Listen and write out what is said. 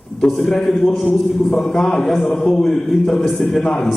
До секретів творчого успіху Франка я зараховую інтердисциплінарність.